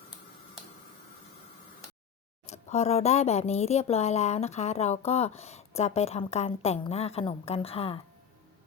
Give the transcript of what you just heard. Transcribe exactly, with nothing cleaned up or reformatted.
พอเราได้แบบนี้เรียบร้อยแล้วนะคะ เราก็จะไปทำการแต่งหน้าขนมกันค่ะ